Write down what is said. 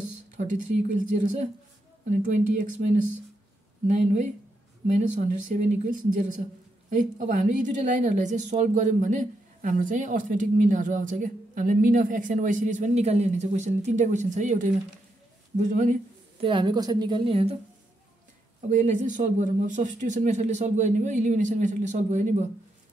33 equals 0 छ अनि 20x minus 9y minus 107 equals 0 छ है। अब हामीले यी दुईवटा लाइनहरूलाई चाहिँ सल्भ गऱ्यौँ भने हाम्रो चाहिँ अर्थमेटिक मिनहरू आउँछ क्या। हामीले mean of x and y series पनि निकाल्ने भने चाहिँ क्वेसन, तिनवटा क्वेसन छ है एउटैमा, बुझ्नुभयो नि। त्यो हामीले कसरी निकाल्ने होइन त? अब यसलाई चाहिँ सल्भ गरौँ। अब सब्सटिट्युसन मेथडले सल्भ गर्ने भयो, इलिमिनेसन मेथडले सल्भ गरे नि भयो।